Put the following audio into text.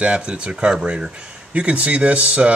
Adapted it to the carburetor. You can see this.